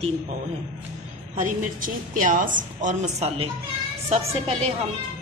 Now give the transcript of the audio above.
3 पाव है। हरी मिर्ची, प्याज और मसाले। सबसे पहले हम